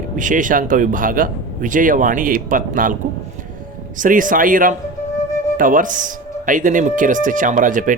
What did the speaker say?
ವಿಶೇಷಾಂಕ ವಿಭಾಗ, ವಿಜಯವಾಣಿ 24, ಶ್ರೀ ಸಾಯಿರಾಮ್ ಟವರ್ಸ್, 5ನೇ ಮುಖ್ಯ ರಸ್ತೆ, ಚಾಮರಾಜಪೇಟೆ.